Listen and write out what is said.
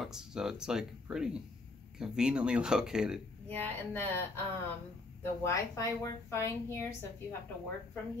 So it's like pretty conveniently located. Yeah, and the Wi-Fi worked fine here, so if you have to work from